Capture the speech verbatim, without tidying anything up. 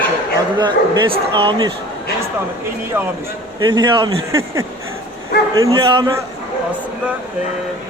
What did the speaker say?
Adı da Best Amir. Best amir, en iyi amir. En iyi amir. En iyi amir. Aslında e,